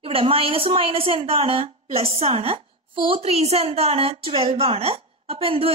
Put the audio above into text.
ഇവിടെ minus minus എന്താണ്? Plus ആണ്. 4 3s എന്താണ്? 12 ആണ്. അപ്പൊ എന്ത്?